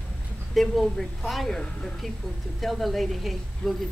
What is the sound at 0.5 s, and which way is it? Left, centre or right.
A woman's voice, centre.